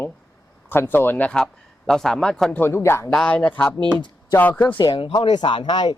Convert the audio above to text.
คอนโซลนะครับ เราสามารถ control ทุกอย่างได้นะครับ มีจอเครื่องเสียงห้องโดยสารให้